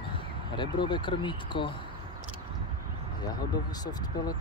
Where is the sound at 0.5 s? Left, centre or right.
Centre.